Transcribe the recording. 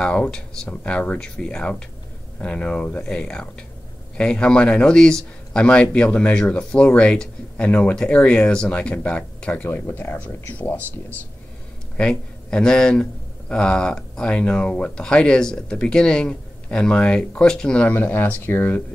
Out, some average V out, and I know the A out. Okay, how might I know these? I might be able to measure the flow rate and know what the area is, and I can back calculate what the average velocity is. Okay, and then I know what the height is at the beginning, and my question that I'm going to ask here